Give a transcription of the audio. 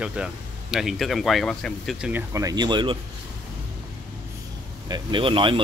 Treo tường. Đây hình thức em quay các bác xem trước trước nhé, con này như mới luôn. Đấy, nếu mà nói mới.